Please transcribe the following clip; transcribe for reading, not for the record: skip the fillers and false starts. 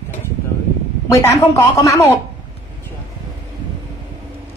18 không có, có mã 1.